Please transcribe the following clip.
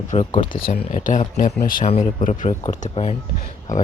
প্রয়োগ করতে চান। এটা আপনি আপনার স্বামীর উপরে প্রয়োগ করতে পারেন, আবার।